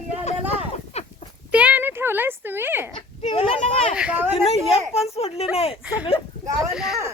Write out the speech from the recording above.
ते आणि ठेवलंयस तुम्ही? ठेवलं नाही, तिनं एक पण सोडली नाही सगळं. गावाला.